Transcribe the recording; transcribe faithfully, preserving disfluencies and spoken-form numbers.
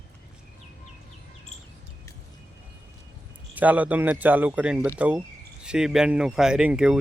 ચાલો, તમને ચાલુ કરીને બતાવું સી બેન્ડનું ફાયરિંગ કેવું.